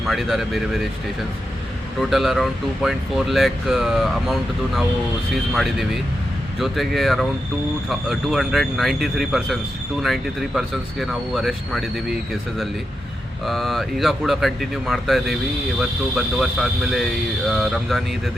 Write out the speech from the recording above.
ಮಾಡಿದ್ದಾರೆ ಬೇರೆ ಬೇರೆ stations. Total around 2.4 lakh ಅಮೌಂಟ್ದು ನಾವು ಸೀಸ್ ಮಾಡಿದ್ದೀವಿ. ಜೊತೆಗೆ around 293 persons, 293 ಪರ್ಸನ್ಸ್ಗೆ ನಾವು ಅರೆಸ್ಟ್ ಮಾಡಿದ್ದೀವಿ ಈ ಕೇಸಸಲ್ಲಿ. ಈಗ ಕೂಡ ಕಂಟಿನ್ಯೂ ಮಾಡ್ತಾ ಇದ್ದೀವಿ. ಇವತ್ತು ಬಂದೋಬಸ್ತ್ ಆದಮೇಲೆ ರಂಜಾನ್ ಈದ್.